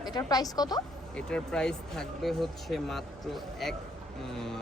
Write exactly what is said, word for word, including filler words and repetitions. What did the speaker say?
এটার প্রাইস কত? এটার প্রাইস থাকবে হচ্ছে মাত্র এক।